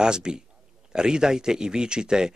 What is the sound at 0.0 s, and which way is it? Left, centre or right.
Speech, right.